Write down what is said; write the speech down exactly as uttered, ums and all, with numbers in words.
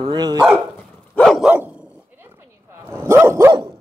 Really? It is when you talk.